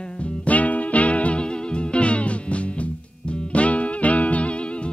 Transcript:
(no speech)